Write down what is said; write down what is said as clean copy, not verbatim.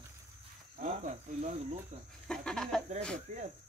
Loca, soy largo, loca. Aquí de 13 pies.